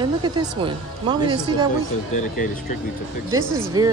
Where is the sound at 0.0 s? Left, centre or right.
Centre.